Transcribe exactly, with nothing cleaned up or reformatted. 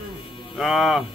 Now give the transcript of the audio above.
No.